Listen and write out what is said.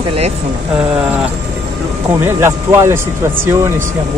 Telefono. Come l'attuale situazione sia